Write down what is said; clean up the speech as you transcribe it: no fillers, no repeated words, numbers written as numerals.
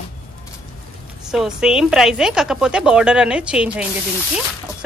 So same ప్రైజే, కాకపోతే border అనేది change అయింది దీనికి. ఒకసారి.